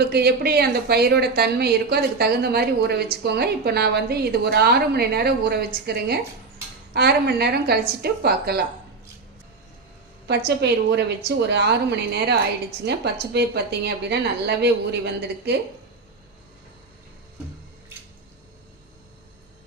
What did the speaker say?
உங்களுக்கு எப்படி அந்த பயிரோட தன்மை இருக்கோ அதுக்கு தகுந்த மாதிரி ஊற வச்சுக்கோங்க. இப்போ நான் வந்து இது ஒரு 6 மணி நேரம் ஊற வச்சுக்கிறேங்க. 6 மணி நேரம் கழிச்சிட்டு பார்க்கலாம். பச்சை பயிர் ஊற வச்சு ஒரு 6 மணி நேரம் ஆயிடுச்சுங்க. பச்சை பயிர் பார்த்தீங்க அப்படின்னா நல்லாவே ஊறி வந்திருக்கு.